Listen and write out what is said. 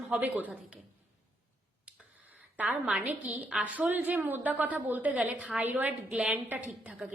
হবে কোথা থেকে? তার মানে কি, আসল যে মোদ্দা কথা বলতে গেলে থাইরয়েড গ্ল্যান্ডটা ঠিক থাকা।